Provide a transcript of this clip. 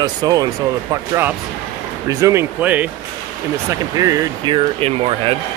Does so, and so the puck drops. Resuming play in the second period here in Moorhead.